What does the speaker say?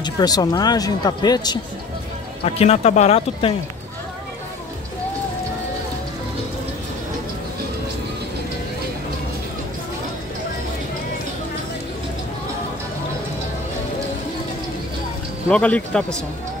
De personagem, tapete. Aqui na Tá Barato tem. Logo ali que tá, pessoal.